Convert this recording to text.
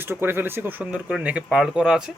করে ফেলেছি, খুব সুন্দর করে নেকে পার্ল করা আছে।